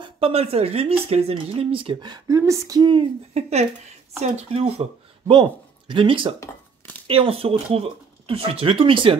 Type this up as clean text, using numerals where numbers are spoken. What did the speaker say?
Pas mal ça, je les misque les amis, je les misque. Le mesquine. C'est un truc de ouf. Bon, je les mixe et on se retrouve tout de suite. Je vais tout mixer, hein.